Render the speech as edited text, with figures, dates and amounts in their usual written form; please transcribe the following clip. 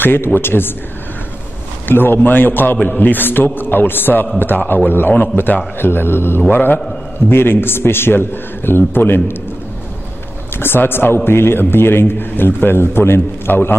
خيط which is اللي هو ما يقابل leaf stalk أو الساق بتاع أو العنق بتاع الورقة، bearing special ال pollen sacs أو bearing ال pollen أو.